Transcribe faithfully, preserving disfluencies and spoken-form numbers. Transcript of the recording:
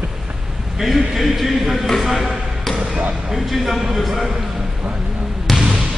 Can you can you change that to your side? Can you change that one to your side?